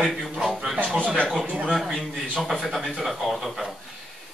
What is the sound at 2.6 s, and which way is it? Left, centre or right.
Speech, centre.